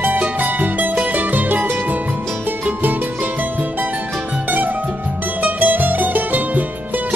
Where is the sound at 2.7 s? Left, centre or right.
Right.